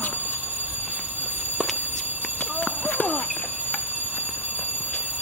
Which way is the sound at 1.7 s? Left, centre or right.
Right.